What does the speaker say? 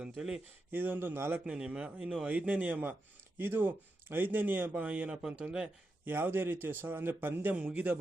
ಅಂತೇಳಿ ಇದೊಂದು ನಾಲ್ಕನೇ ನಿಯಮ. ಇನ್ನು ಐದನೇ ನಿಯಮ, ಇದು ಐದನೇ ನಿಯಮ ಏನಪ್ಪ ಅಂತಂದರೆ, ಯಾವುದೇ ರೀತಿಯ ಅಂದರೆ ಪಂದ್ಯ ಮುಗಿದ.